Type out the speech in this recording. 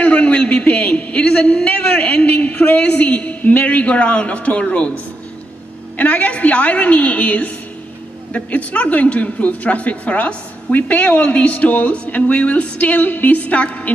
Children will be paying. It is a never-ending, crazy merry-go-round of toll roads. And I guess the irony is that it's not going to improve traffic for us. We pay all these tolls and we will still be stuck in